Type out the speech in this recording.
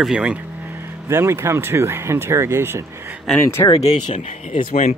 Interviewing. Then we come to interrogation. And interrogation is when